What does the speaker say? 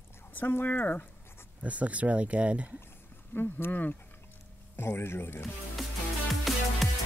Somewhere. This looks really good. Mm-hmm. Oh, it is really good.